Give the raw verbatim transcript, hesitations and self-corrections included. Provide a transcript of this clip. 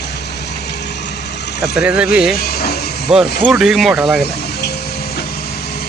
कचऱ्याचा बी भरपूर ढीग मोठा लागला.